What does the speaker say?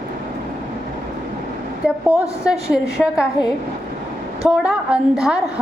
त्या पोस्टचं शीर्षक आहे, थोडा अंधार.